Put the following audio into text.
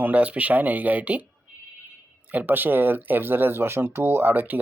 Honda SP shine এই গাড়িটি। এর পাশে FZS version 2 আরও একটি।